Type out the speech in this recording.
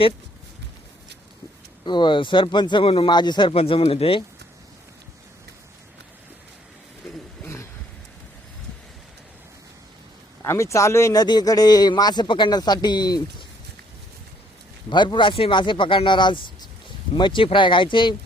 सरपंच म्हणून, माजी सरपंच म्हणून ते. आम्ही चालू आहे नदीकडे मासे पकडण्यासाठी. भरपूर असे मासे पकडणार. आज मच्छी फ्राय खायचे.